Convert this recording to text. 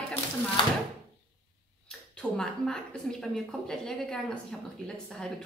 Ganze Male Tomatenmark ist nämlich bei mir komplett leer gegangen. Also ich habe noch die letzte halbe